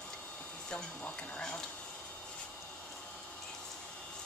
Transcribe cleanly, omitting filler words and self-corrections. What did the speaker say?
If you film him walking around.